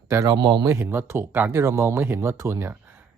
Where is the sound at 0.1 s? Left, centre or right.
Centre.